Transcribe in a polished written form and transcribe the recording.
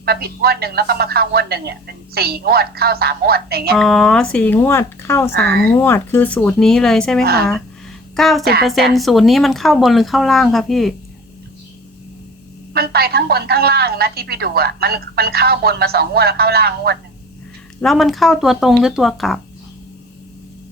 มาผิดงวดหนึ่งแล้วก็มาเข้างวดหนึ่งเนี่ยเป็นสี่งวดเข้าสามงวดอะไรเงี้ย อ๋อสี่งวดเข้าสามงวด คือสูตรนี้เลยใช่ไหมคะ90%สูตรนี้มันเข้าบนหรือเข้าล่างคะพี่ มันไปทั้งบนทั้งล่างนะที่พี่ดูอ่ะมันเข้าบนมาสองงวดแล้วเข้าล่างงวดหนึ่ง แล้วมันเข้าตัวตรงหรือตัวกลับ